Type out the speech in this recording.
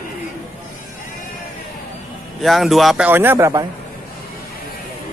Yang 2 PO-nya berapa?